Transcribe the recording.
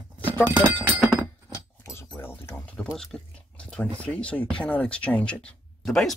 Sprocket was welded onto the basket. It's a 23, so you cannot exchange it. The base